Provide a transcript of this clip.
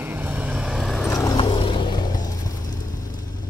(no speech)